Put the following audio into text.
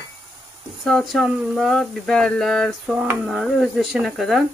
Salçamla biberler, soğanlar özleşene kadar.